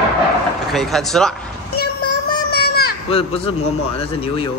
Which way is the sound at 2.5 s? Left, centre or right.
Left.